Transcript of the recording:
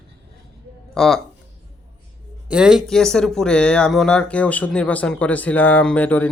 এই কেসের উপরে আমি ওনাকে ওষুধ নির্বাচন করেছিলাম।